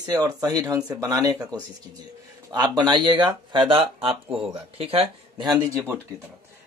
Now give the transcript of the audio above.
से और सही ढंग से बनाने का कोशिश कीजिए। आप बनाइएगा, फायदा आपको होगा। ठीक है, ध्यान दीजिए बोर्ड की तरफ।